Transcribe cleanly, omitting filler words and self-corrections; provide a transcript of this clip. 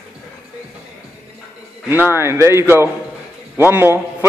9, there you go. One more.